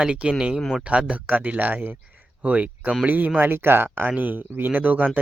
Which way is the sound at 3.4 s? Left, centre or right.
Right.